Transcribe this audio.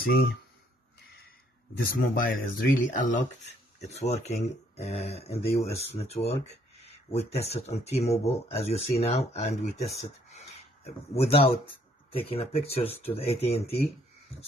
See, this mobile is really unlocked. It's working in the US network. We test it on T-Mobile, as you see now, and we test it without taking a pictures to the AT&T.